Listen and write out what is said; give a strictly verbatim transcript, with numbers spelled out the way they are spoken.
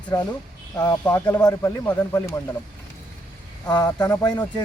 సంవత్సరాలు, ఆ, పాకలవారిపల్లి, మదనపల్లి మండలం. ఆ, తన పైన వచ్చేసి.